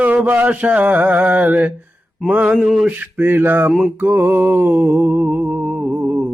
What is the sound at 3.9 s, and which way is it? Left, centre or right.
Music, right.